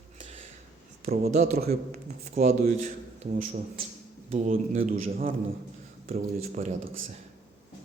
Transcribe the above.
Провода трохи вкладають, тому що було не дуже гарно, приводять в порядок все.